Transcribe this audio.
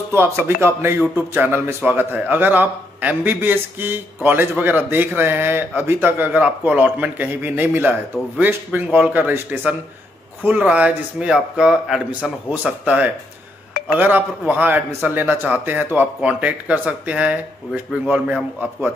तो आप सभी का अपने YouTube channel में स्वागत है। अगर आप MBBS की कॉलेज वगैरह देख रहे हैं, अभी तक अगर आपको अलॉटमेंट कहीं भी नहीं मिला है तो वेस्ट बंगाल का रजिस्ट्रेशन खुल रहा है जिसमें आपका एडमिशन हो सकता है। अगर आप वहां एडमिशन लेना चाहते हैं तो आप कांटेक्ट कर सकते हैं। वेस्ट बंगाल में हम आपको।